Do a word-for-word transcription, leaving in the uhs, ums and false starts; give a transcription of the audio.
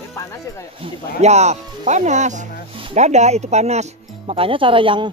Panas ya kayak? Ya, panas. Dada itu panas. Makanya cara yang.